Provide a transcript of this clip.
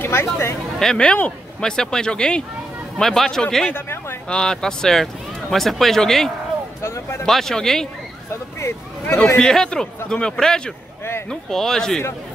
Que mais tem. É mesmo? Mas você apanha de alguém? Mas bate alguém? Da minha mãe. Ah, tá certo. Mas você apanha de alguém? Só do meu pai da Bate em alguém? Só do Pietro. É o Pietro? Do meu prédio? É. Não pode.